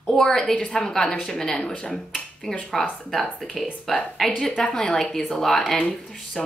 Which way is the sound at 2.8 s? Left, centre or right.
Centre.